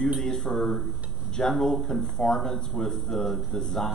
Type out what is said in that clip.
These for general conformance with the design.